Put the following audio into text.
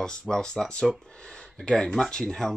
Whilst that's up. Again, matching